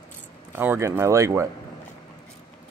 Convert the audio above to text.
Now we're getting my leg wet.